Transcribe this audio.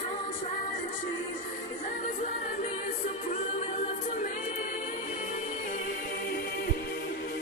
Don't try to cheat. Love is what I need, so prove your love to me.